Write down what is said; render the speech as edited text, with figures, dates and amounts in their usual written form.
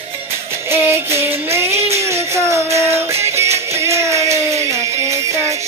It can ring the call.